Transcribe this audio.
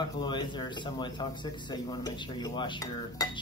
Alkaloids are somewhat toxic, so you want to make sure you wash your